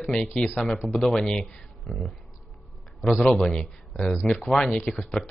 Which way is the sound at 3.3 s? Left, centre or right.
Centre.